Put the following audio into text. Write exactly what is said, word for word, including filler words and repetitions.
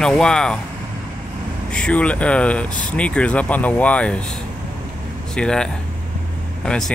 A while. Shoe, uh, sneakers up on the wires. See that? Haven't seen.